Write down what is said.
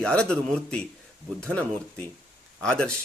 ಯಾರದದು ಮೂರ್ತಿ? ಬುದ್ಧನ ಮೂರ್ತಿ. ಆದರ್ಶ.